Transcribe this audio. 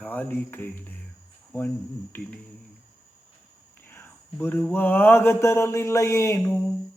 ಖಾಲಿ ಕೈಲೆ ಹೊಂಟಿನಿ. ಬರುವಾಗ ತರಲಿಲ್ಲ ಏನು.